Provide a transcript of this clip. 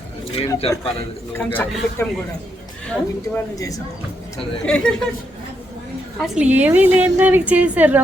నేను చెప్పాలి, నువ్వు కాదు. కానీ చక్క పెట్టాం కూడా, ఒక ఇంటి వాళ్ళని చేసాం. అదే. అసలు ఏమీ లేని దానికి చేశారు.